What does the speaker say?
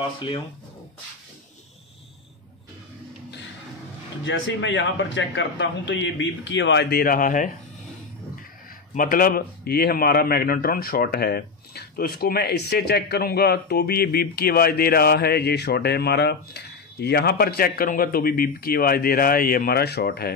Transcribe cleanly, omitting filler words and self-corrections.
पास ले आऊँ। तो जैसे ही मैं यहाँ पर चेक करता हूँ तो ये बीप की आवाज़ दे रहा है, मतलब ये हमारा मैग्नेट्रॉन शॉर्ट है। तो इसको मैं इससे चेक करूँगा तो भी ये बीप की आवाज़ दे रहा है, ये शॉर्ट है हमारा। यहाँ पर चेक करूँगा तो भी बीप की आवाज़ दे रहा है, ये हमारा शॉर्ट है।